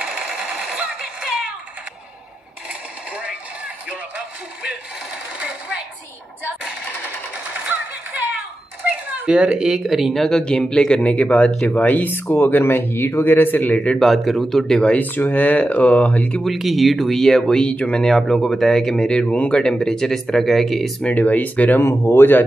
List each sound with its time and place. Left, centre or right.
0.0 s sewing machine: centre
3.1 s a sound: right
7.5 s music: right
8.8 s a sound: right
9.3 s speech: centre
10.4 s speech: centre
11.0 s speech: left
13.9 s speech: centre
15.0 s speech: left
16.4 s speech: centre
17.6 s speech: left
18.0 s speech: centre
21.0 s speech: left
21.8 s speech: left